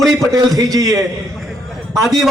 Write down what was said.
પટેલ થઈ જઈએ. આદિવાસી.